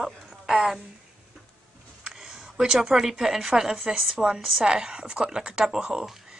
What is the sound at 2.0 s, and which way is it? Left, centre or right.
Speech, centre.